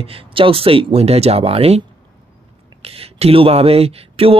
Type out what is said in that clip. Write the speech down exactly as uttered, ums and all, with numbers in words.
ကြောက်စိတ်ဝင်တတ်ကြပါတယ်။ဒီလိုပါပဲ ပြို